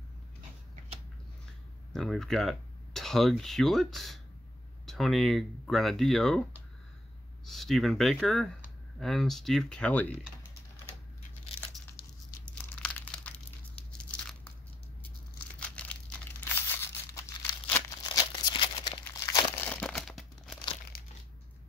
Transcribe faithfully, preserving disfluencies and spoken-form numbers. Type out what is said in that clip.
Then we've got Tug Hewlett, Tony Granadillo, Stephen Baker, and Steve Kelly.